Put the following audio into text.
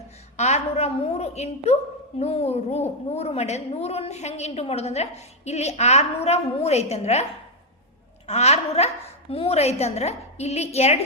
603 into 100, 100 ಮಾಡಿ 100ನ್ನು ಹೆಂಗೆ into ಮಾಡೋದಂದ್ರೆ, ಇಲ್ಲಿ 603 ಐತಂದ್ರೆ, 603 ಐತಂದ್ರೆ ಇಲ್ಲಿ ಎರಡು.